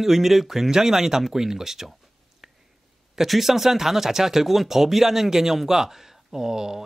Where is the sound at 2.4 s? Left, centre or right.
Centre.